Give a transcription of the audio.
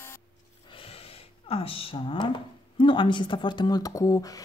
Așa. Nu am insistat foarte mult cu